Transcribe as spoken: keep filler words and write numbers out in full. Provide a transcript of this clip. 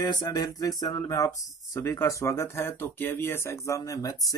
And health tricks channel में आप सभी का स्वागत है। तो के V S exam में मैथ्स से।